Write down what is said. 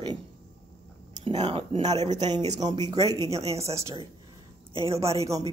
Now, not everything is going to be great in your ancestry. Ain't nobody going to be